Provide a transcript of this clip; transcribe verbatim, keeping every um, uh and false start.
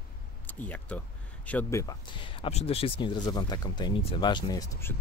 i jak to się odbywa. A przede wszystkim zdradzę Wam taką tajemnicę. Ważne jest to przy